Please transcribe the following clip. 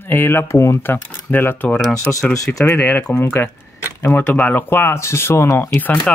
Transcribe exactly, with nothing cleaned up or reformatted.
E la punta della torre, non so se riuscite a vedere, comunque è molto bello. Qua ci sono i fantasmi.